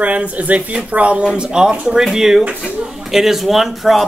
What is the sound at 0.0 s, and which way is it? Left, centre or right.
A man's voice, right.